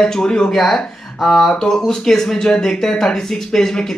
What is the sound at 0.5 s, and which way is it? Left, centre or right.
Speech, centre.